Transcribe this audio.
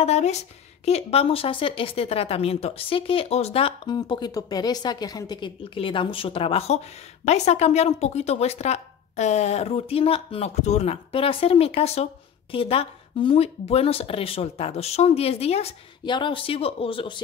Cada vez que vamos a hacer este tratamiento. Sé que os da un poquito pereza, que hay gente que le da mucho trabajo. Vais a cambiar un poquito vuestra rutina nocturna, pero hacerme caso que da muy buenos resultados. Son 10 días y ahora os